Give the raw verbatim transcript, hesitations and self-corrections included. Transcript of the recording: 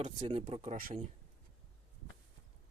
Торці не прокрашені.